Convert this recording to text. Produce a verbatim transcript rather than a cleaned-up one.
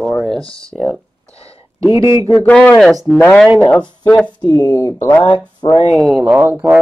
Gregorius, yep. Didi Gregorius, nine of fifty, black frame, on card.